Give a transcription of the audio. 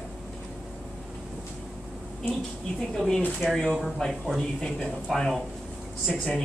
You think there'll be any carryover, like, or do you think that the final 6 innings?